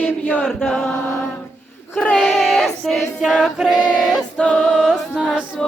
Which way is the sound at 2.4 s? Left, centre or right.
Centre.